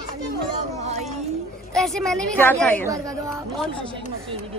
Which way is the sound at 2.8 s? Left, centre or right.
Centre.